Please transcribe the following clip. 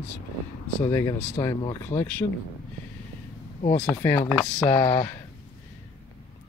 So they're going to stay in my collection. Also found this.